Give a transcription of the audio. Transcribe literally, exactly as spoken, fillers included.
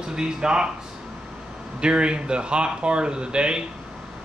To these docks during the hot part of the day.